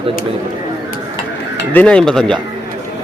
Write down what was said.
ഇതിന് 55-ആ?